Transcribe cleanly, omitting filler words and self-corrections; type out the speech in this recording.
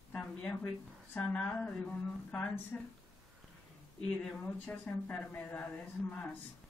También fui sanada de un cáncer y de muchas enfermedades más.